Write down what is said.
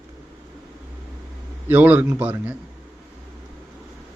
எவ்வளோ இருக்குன்னு பாருங்கள்.